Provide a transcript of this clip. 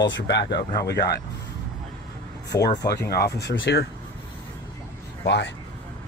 Calls for backup. Now we got 4 fucking officers here. Why?